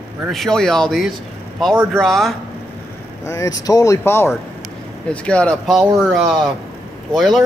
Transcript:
We're going to show you all these. Power draw. It's totally powered. It's got a power oiler.